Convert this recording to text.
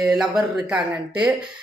Lover இருக்காங்கன்ட்டு.